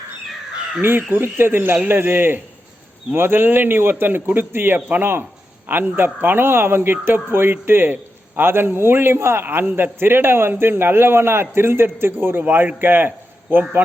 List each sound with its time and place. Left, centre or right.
0.8 s a man's voice: right